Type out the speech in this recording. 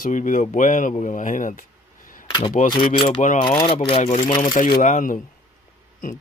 Subir videos buenos, porque imagínate. No puedo subir videos buenos ahora porque el algoritmo no me está ayudando.